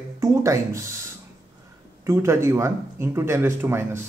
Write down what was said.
2 times 231 into 10 raised to minus